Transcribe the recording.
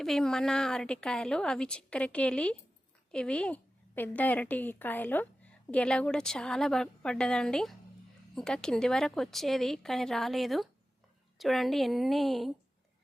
ఇవి మన అరటికాయలు, అవి చక్కెరకేళి, ఇవి పెద్ద అరటికాయలు. గెల కూడా చాలా పడ్డదండి. ఇంకా కింది వరకు వచ్చేది కానీ రాలేదు. చూడండి ఎన్ని.